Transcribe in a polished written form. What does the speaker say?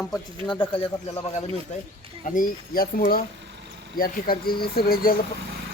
ग्रामपंचायतींना ढकलल्याचं आपल्याला बघायला मिळत आहे आणि याचमुळं या ठिकाणचे जे सगळे जल.